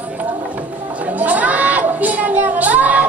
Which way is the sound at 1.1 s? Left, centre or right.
Right.